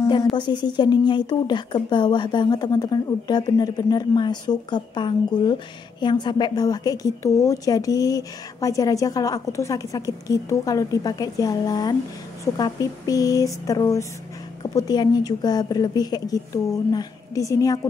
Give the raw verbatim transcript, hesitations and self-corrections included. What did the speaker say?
Dan posisi janinnya itu udah ke bawah banget teman-teman, udah bener-bener masuk ke panggul yang sampai bawah kayak gitu. Jadi wajar aja kalau aku tuh sakit-sakit gitu kalau dipakai jalan, suka pipis, terus keputihannya juga berlebih kayak gitu. Nah, di sini aku